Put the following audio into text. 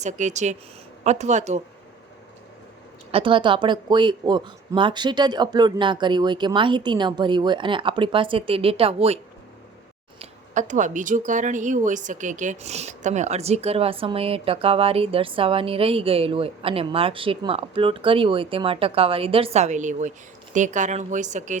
શકે છે. અથવા તો આપણે કોઈ માર્કશીટ જ અપલોડ ના કરી હોય કે માહિતી ન ભરી હોય અને આપણી પાસે તે ડેટા હોય. અથવા બીજું કારણ એ હોઈ શકે કે તમે અરજી કરવા સમયે ટકાવારી દર્શાવવાની રહી ગયેલ હોય અને માર્કશીટમાં અપલોડ કરી હોય તેમાં ટકાવારી દર્શાવેલી હોય, તે કારણ હોઈ શકે.